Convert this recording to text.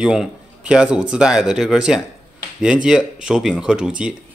用 PS5 自带的这根线连接手柄和主机。